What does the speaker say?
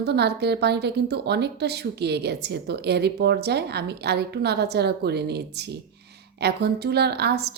নারকেলের পানিটা কিন্তু অনেকটা শুকিয়ে গেছে। তো এরই পর্যায়ে আমি আরেকটু নাড়াচাড়া করে নিচ্ছি। এখন চুলার আঁচটা